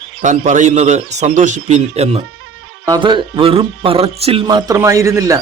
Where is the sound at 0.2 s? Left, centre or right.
Right.